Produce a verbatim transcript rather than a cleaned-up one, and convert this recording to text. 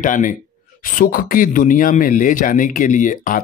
मिटाने, सुख की दुनिया में ले जाने के लिए आता।